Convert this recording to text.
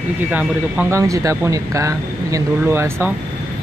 여기가 아무래도 관광지다 보니까 이게 놀러와서.